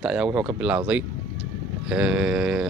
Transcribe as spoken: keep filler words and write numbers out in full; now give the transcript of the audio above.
Ayaa wuxuu ka bilowday.